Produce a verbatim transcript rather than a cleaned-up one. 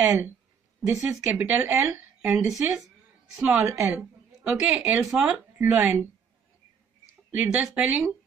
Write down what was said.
L. This is capital L and this is small l. Okay, L for lion. Read the spelling.